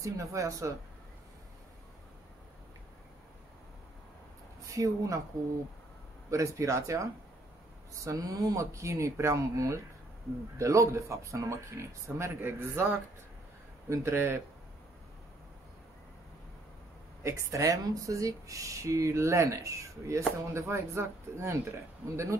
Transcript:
Simt nevoia să fiu una cu respirația, să nu mă chinui prea mult, deloc de fapt să nu mă chinui, să merg exact între extrem, să zic, și leneș. Este undeva exact între, unde nu